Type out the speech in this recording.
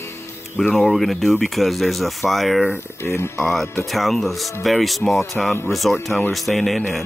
We don't know what we're gonna do because there's a fire in the town, the very small town, resort town we were staying in, and